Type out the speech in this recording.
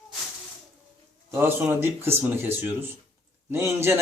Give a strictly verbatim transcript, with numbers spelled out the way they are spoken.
Daha sonra dip kısmını kesiyoruz. Ne ince.